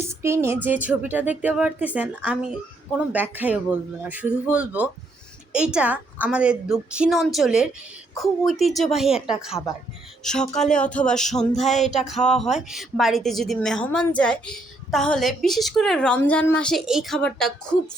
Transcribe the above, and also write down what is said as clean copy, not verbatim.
স্ক্রিনে যে ছবিটা দেখতে পারতেছেন, আমি কোনো ব্যাখ্যাইও বলবো না, শুধু বলবো এইটা আমাদের দক্ষিণ অঞ্চলের খুব ঐতিহ্যবাহী একটা খাবার। সকালে অথবা সন্ধ্যায় এটা খাওয়া হয়। বাড়িতে যদি মেহমান যায় তাহলে বিশেষ করে রমজান মাসে এই খাবারটা খুব।